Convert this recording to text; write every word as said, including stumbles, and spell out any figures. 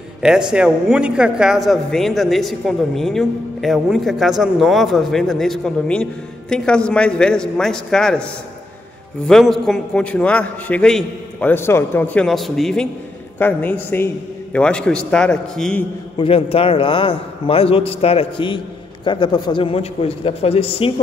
Essa é a única casa à venda nesse condomínio, é a única casa nova à venda nesse condomínio. Tem casas mais velhas, mais caras. Vamos continuar? Chega aí. Olha só, então aqui é o nosso living. Cara, nem sei. Eu acho que eu estar aqui, o jantar lá, mais outro estar aqui. Cara, dá pra fazer um monte de coisa aqui. Dá pra fazer cinco.